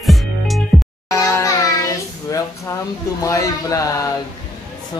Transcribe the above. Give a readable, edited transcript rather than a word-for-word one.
Guys, welcome to my vlog. So